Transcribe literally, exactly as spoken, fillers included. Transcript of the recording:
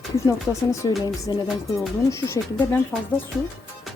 Püf noktasını söyleyeyim size neden koyu olduğunu. Şu şekilde ben fazla su.